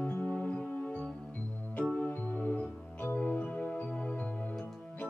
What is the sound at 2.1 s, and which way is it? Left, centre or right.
Music, left.